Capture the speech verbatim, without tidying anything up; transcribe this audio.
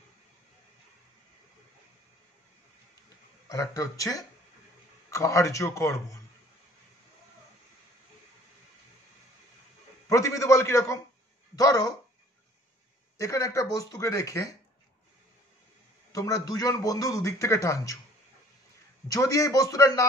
আর একটা হচ্ছে কার্যকর বল। প্রতিমিত বল কিরকম? ধরো এখানে একটা বস্তুকে রেখে তোমরা দুজন বন্ধু দুদিক থেকে টানছো, যদি এই বস্তুটা না